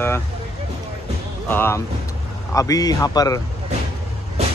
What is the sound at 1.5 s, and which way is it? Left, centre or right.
Speech, centre.